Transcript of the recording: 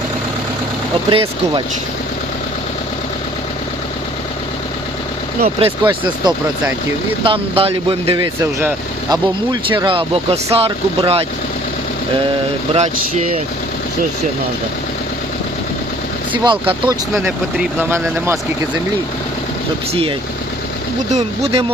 Оприскувач. Ну, оприскувач це 100%. І там далі будемо дивитися вже або мульчера, або косарку брати. Брати ще, що ще треба. Сівалка точно не потрібна, в мене нема скільки землі, щоб сіяти. Будемо.